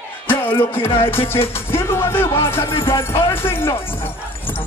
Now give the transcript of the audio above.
Yo, look in our kitchen. Give me what me want and me grand all thing now.